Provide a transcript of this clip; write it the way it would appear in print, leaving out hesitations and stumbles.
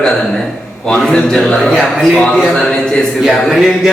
కదండి కోనసీమ జిల్లాలో social service చేసి. ఎమ్మెల్యేలకి.